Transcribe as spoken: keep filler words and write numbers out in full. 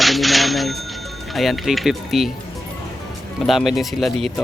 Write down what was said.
Sabi ni nanay. Ayan, three fifty. Madami din sila dito.